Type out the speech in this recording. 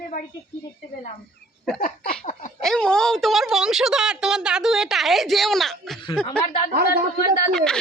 বাড়িতে কি দেখতে পেলাম? এই মৌ, তোমার বংশধর, তোমার দাদু এটা। এই যেও না। আমার দাদু না, তোমার দাদু।